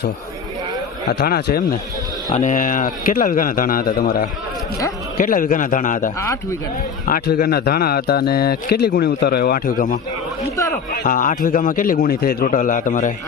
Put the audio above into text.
છો. આ ધાણા છે એમ ને? અને કેટલા વીઘાના ધાણા હતા તમારા? કેટલા વીઘાના ધાણા હતા? 8 વીઘા. 8 વીઘાના ધાણા હતા. અને કેટલી ગુણી ઉતારો આવ્યો 8 વીઘામાં? ઉતારો? હા, 8 વીઘામાં કેટલી ગુણી થઈ ટોટલ આ તમારે?